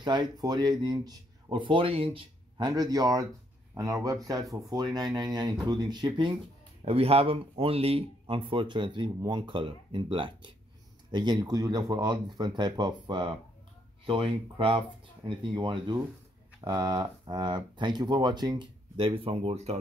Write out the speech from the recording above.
Website, 48 inch or 40 inch, 100 yard on our website for $49.99 including shipping. And we have them only, unfortunately, one color in black. Again, you could use them for all different type of sewing, craft, anything you want to do. Thank you for watching. David from Gold Star.